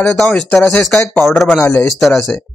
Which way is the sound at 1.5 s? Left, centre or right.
Left.